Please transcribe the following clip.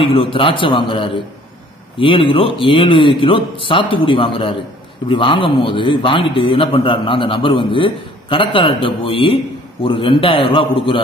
Kilo திராட்சை வாங்குறாரு, 7 kilo சாத்துக்குடி வாங்குறாரு. இப்படி வாங்கும் போது வாங்கிட்டு என்ன பண்றாருன்னா, அந்த நபர் வந்து கடைக்காரர்கிட்ட போய் ஒரு 2000 ரூபாய் கொடுக்குறாரு.